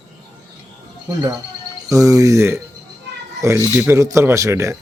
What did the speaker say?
কোনটা? ওই যে দ্বীপের উত্তর পাশে ওইটা।